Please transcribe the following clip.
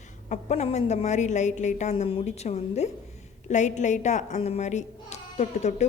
அப்போ நம்ம இந்த மாதிரி லைட் லைட்டாக அந்த முடிச்சை வந்து லைட் லைட்டாக அந்த மாதிரி தொட்டு தொட்டு.